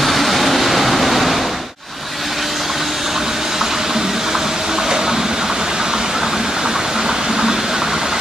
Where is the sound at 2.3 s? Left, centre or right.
Centre.